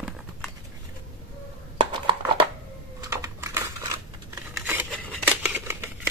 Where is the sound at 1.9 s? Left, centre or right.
Right.